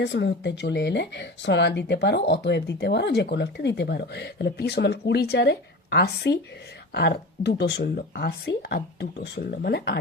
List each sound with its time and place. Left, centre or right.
0.0 s speech: left